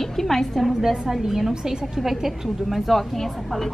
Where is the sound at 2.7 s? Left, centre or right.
Centre.